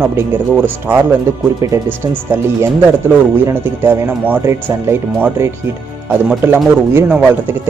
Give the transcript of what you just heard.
அப்படிங்கிறது ஒரு ஸ்டார்லேருந்து குறிப்பிட்ட டிஸ்டன்ஸ் தள்ளி எந்த இடத்துல ஒரு உயிரினத்துக்கு தேவையான moderate sunlight, moderate heat, அது மட்டும் இல்லாமல் ஒரு உயிரினம் வாழ்கிறதுக்கு.